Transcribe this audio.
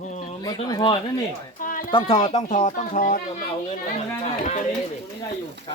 มันต้องถอดนั่นนี่ ต้องถอดต้องถอดต้องถอด มาเอาเงิน ไม่ได้ตรงนี้ได้อยู่